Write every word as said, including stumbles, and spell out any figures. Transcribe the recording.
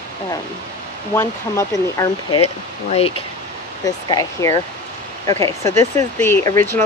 Um, one come up in the armpit, like this guy here. Okay, so this is the original.